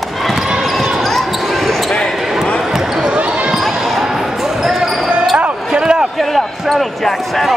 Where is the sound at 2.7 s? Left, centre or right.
Centre.